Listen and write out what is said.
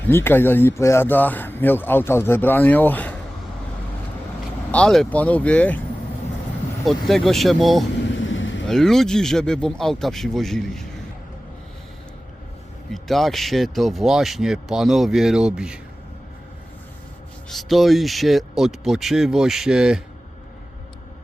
Nikaj dalij niy pojada, miołch auta w zebraniu. Ale panowie, ôd tego sie mŏ ludzi, żeby wōm auta przywozili. I tak sie to właśnie, panowie, robi. Stoi sie, ôdpoczywŏ sie.